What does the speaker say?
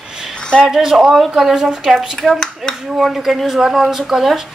That is all colors of capsicum. If you want, you can use one also color.